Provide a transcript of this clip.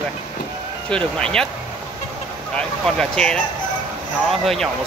Chưa được mạnh nhất. Đấy, con gà tre đấy, nó hơi nhỏ một.